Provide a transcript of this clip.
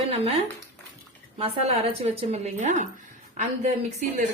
நம்ம மசாலா அரைச்சி வச்சோம் இல்லைங்க, அந்த மிக்சியில்.